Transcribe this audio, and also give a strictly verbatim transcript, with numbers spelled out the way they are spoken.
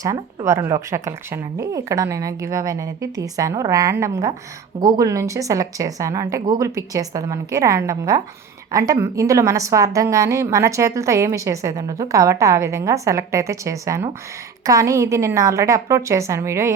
Channel Varun లోక్ష collection అండి. ఇక్కడ నేను గివ్ అవే అనేది తీశాను. ర్యాండమ్గా గూగుల్ నుంచి సెలెక్ట్ చేశాను. అంటే గూగుల్ పిక్ చేస్తుంది మనకి ర్యాండమ్గా. అంటే ఇందులో మన స్వార్థం కానీ మన చేతులతో ఏమీ చేసేది ఉండదు కాబట్టి ఆ విధంగా సెలెక్ట్ అయితే చేశాను. కానీ ఇది నిన్న ఆల్రెడీ అప్లోడ్ చేశాను వీడియో.